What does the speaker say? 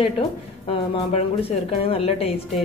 തീർച്ചയായിട്ടും മാമ്പഴം കൂടി ചേർക്കുകയാണെങ്കിൽ നല്ല ടേസ്റ്റ്.